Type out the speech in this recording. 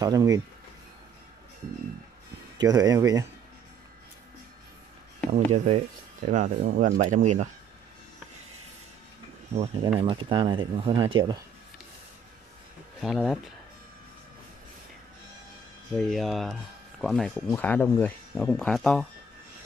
600.000 chưa thuế nha quý vị nhé. 6.000 chưa thuế, thế vào thì cũng gần 700.000 rồi. Luôn cái này Makita này thì cũng hơn 2 triệu rồi, khá là đắt. Vì quán này cũng khá đông người, nó cũng khá to.